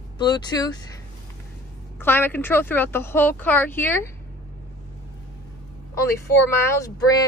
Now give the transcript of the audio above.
Bluetooth, climate control throughout the whole car here. Only 4 miles, brand